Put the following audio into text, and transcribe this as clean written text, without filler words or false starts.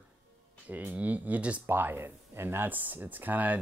You just buy it. And it's kind of